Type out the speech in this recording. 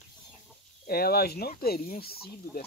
Elas não teriam sido